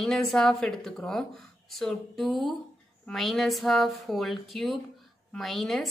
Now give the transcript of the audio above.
Minus half எடுத்துக்கிறோம். So 2 minus half whole cube minus.